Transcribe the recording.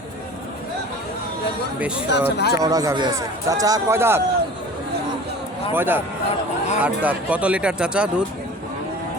বেশ চওড়া গাভী আছে। চাচা কয় দাঁত? কয় দাঁত? 8 দাঁত। কত লিটার চাচা দুধ?